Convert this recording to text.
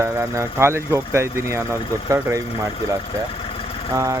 ನಾನು ಕಾಲೇಜ್ಗೆ ಹೋಗ್ತಾ ಇದ್ದೀನಿ ಅನ್ನೋದಕ್ಕೋಸ್ಕರ ಡ್ರೈವಿಂಗ್ ಮಾಡ್ತಿಲ್ಲ ಅಷ್ಟೇ.